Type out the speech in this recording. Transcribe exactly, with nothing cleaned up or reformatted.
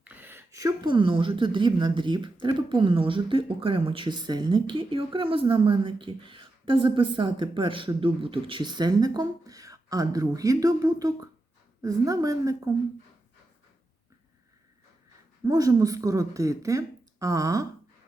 Щоб помножити дріб на дріб, треба помножити окремо чисельники і окремо знаменники та записати перший добуток чисельником, а другий добуток знаменником. Можемо скоротити а.